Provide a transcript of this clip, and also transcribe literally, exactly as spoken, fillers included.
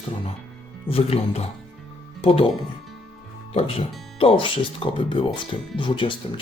Strona wygląda podobnie. Także to wszystko by było w tym dwudziestym.